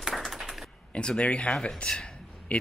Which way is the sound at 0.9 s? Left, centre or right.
Left.